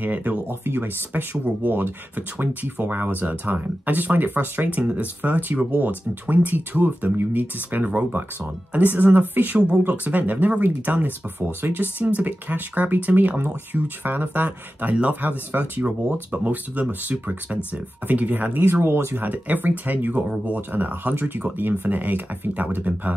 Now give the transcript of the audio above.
Here, they will offer you a special reward for 24 hours at a time. I just find it frustrating that there's 30 rewards and 22 of them you need to spend Robux on. And this is an official Roblox event. They've never really done this before, so it just seems a bit cash grabby to me. I'm not a huge fan of that. I love how there's 30 rewards, but most of them are super expensive. I think if you had these rewards, you had every 10 you got a reward, and at 100 you got the infinite egg. I think that would have been perfect.